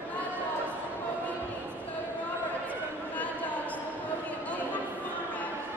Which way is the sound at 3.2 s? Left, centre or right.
Centre.